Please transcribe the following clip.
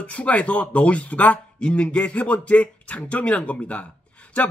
추가해서 넣으실 수가 있는 게 세 번째 장점이란 겁니다. 자,